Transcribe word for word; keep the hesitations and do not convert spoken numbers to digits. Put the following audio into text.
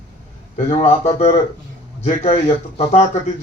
त्याच्यामुळे आता तर जे काही यत- तथाकथित.